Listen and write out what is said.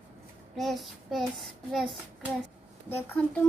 Press, press, press, press. ଦେଖନ୍ତୁ।